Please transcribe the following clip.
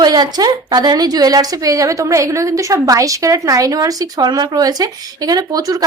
হয়ে যাচ্ছে। রাধারানী জুয়েলার্সে পেয়ে যাবে তোমরা। এগুলো কিন্তু সব 22 ক্যারেট 916 হলমার্ক রয়েছে। এখানে প্রচুর।